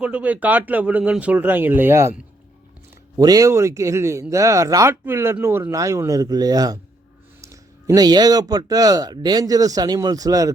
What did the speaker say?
கொண்டு போய் காட்டில் விடுங்கன்னு சொல்கிறாங்க இல்லையா? ஒரே ஒரு கேள்வி, இந்த ராட்வீலர்னு ஒரு நாய் ஒன்று இருக்கு இல்லையா? இன்னும் ஏகப்பட்ட டேஞ்சரஸ் அனிமல்ஸ்லாம் இருக்குது.